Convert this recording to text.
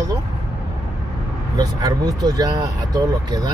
Los arbustos ya a todo lo que dan.